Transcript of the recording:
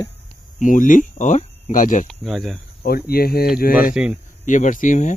मूली और गाजर। और ये है जो है बरसीम, ये बरसीम है।